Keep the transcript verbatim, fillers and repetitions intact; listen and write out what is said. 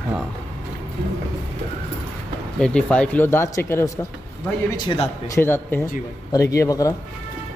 हाँ, eighty five kilo. दांत check करें उसका। भाई ये भी छः दांत पे। छः दांत पे है। जी भाई। और एक ये बकरा।